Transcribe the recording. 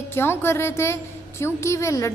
क्यों कर रहे थे? क्योंकि वे।